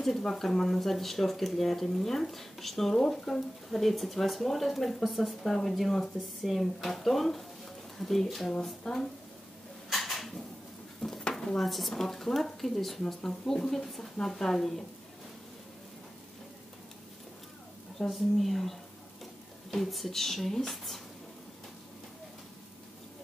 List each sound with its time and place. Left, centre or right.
0.0 s a woman's voice: centre
9.8 s a sound: centre
11.0 s a woman's voice: centre
17.9 s speech: centre